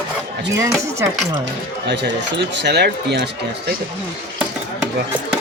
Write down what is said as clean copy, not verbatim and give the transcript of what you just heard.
বিরিয়ানি চাটনি হবে। আচ্ছা আচ্ছা, শুধু স্যালাড, পেঁয়াজ টিয়াজ, তাই তো? বাহ।